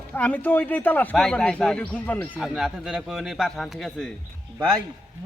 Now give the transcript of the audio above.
আমি তো ওইটাই তালাশ করবার নিছি, ওইটাই খুঁজবার নিছি। আপনি হাতে ধরে কই নি পাঠান, ঠিক আছে ভাই।